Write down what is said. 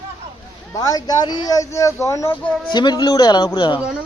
ভাই গাড়ি এই যে জয়নগর সিমেন্টগুলো উড়ে গেল উপরে।